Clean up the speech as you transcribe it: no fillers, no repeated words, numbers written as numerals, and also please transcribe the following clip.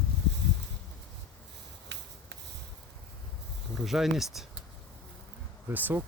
Врожайність висока.